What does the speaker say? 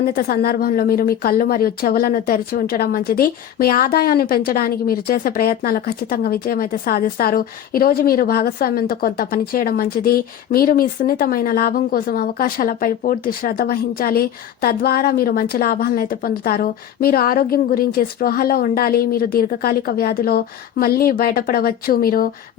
సంబంధిత సందర్భంలో మీరు మీ కళ్ళు మరియు చెవులను తెరిచి ఉంచడం మంచిది. మీ ఆదాయాన్ని పెంచడానికి మీరు చేసే ప్రయత్నాలు ఖచ్చితంగా విజయం అయితే సాధిస్తారు. ఈ రోజు మీరు భాగస్వామ్యంతో కొంత పనిచేయడం మంచిది. మీరు మీ సున్నితమైన లాభం కోసం అవకాశాలపై పూర్తి శ్రద్ధ వహించాలి. తద్వారా మీరు మంచి లాభాలను అయితే పొందుతారు. మీరు ఆరోగ్యం గురించి స్పృహలో ఉండాలి. మీరు దీర్ఘకాలిక వ్యాధిలో మళ్ళీ బయటపడవచ్చు. మీరు.